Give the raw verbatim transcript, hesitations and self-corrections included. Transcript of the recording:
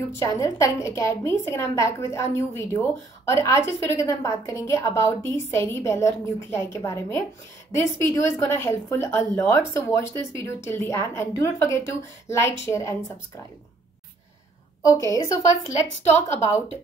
Channel Taring Academy. Second, I am back with a new video और आज इस video के अंदर हम बात करेंगे about the cerebellar nuclei के बारे में। This video is gonna helpful a lot, so watch this video till the end and do not forget to like, share and subscribe. Okay, so first let's talk about